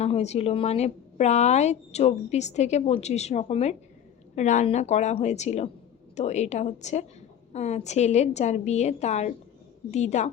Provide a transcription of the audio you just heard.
হয়েছিল, মানে প্রায় 24 থেকে 25 রকমের রান্না করা হয়েছিল। তো এটা হচ্ছে ছেলের যার বিয়ে তার দিদা।